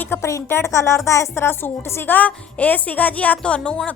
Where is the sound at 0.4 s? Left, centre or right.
Left.